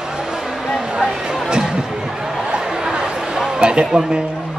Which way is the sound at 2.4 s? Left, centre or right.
Right.